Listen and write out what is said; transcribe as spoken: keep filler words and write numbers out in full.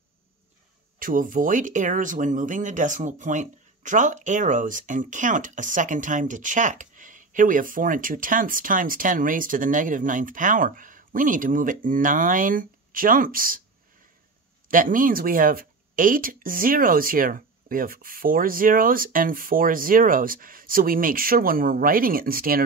To avoid errors when moving the decimal point, draw arrows and count a second time to check. Here we have four and two tenths times ten raised to the negative ninth power. We need to move it nine jumps. That means we have eight zeros here. We have four zeros and four zeros. So we make sure when we're writing it in standard